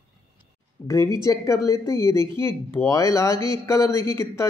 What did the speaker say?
Gravy check कर लेते, ये देखिए बॉयल आ गई, कलर देखिए कितना।